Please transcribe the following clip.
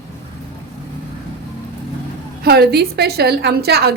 हळदी स्पेशल आमच्या.